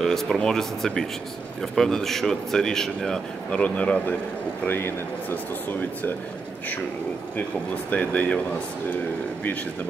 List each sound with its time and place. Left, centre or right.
0.0 s speech: centre
3.6 s speech: centre
7.9 s speech: centre